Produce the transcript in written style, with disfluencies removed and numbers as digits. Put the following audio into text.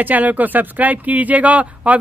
Channel को subscribe कीजिएगा और।